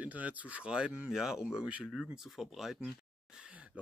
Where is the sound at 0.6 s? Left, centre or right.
Right; by 2.9 s centre.